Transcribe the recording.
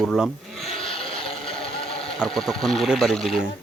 ঘুরলাম, আর কতক্ষণ ঘুরে বাড়ির দিকে।